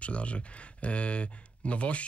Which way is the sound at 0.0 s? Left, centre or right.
Left.